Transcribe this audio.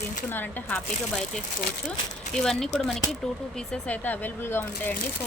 తీసుకున్నారంటే హ్యాపీగా బై చేసుకోవచ్చు. ఇవన్నీ కూడా మనకి 2 2 పీసెస్ అయితే అవైలబుల్గా ఉంటాయండి. సో.